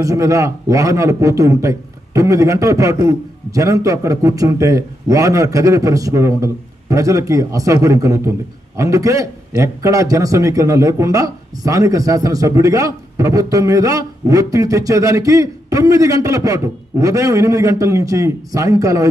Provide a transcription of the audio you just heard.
మీద వాహనాలు పోతూ ఉంటాయి. 9 గంటల పాటు జనంతో అక్కడ కూర్చుంటే వాహనాలు కదిలే పరిస్థితి కూడా ఉండదు, ప్రజలకి అసౌకర్యం కలుగుతుంది. అందుకే ఎక్కడా జన సమీకరణ లేకుండా స్థానిక శాసనసభ్యుడిగా ప్రభుత్వం మీద ఒత్తిడి తెచ్చేదానికి 9 గంటల పాటు ఉదయం 8 గంటల నుంచి సాయంకాలం.